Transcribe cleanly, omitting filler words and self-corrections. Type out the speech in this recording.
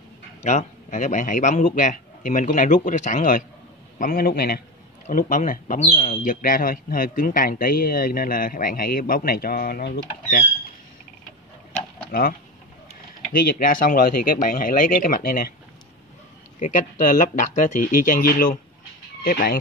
Đó, và các bạn hãy bấm rút ra. Thì mình cũng đã rút sẵn rồi. Bấm cái nút này nè, có nút bấm nè, bấm giật ra thôi, nó hơi cứng tay một tí nên là các bạn hãy bóp này cho nó rút ra. Đó. Khi giật ra xong rồi thì các bạn hãy lấy cái mạch này nè. Cái cách lắp đặt thì y chang zin luôn. Các bạn.